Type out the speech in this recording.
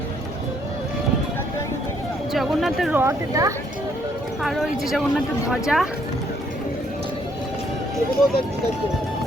জগন্নাথের রথ এটা, আর ওই যে জগন্নাথের ধ্বজা।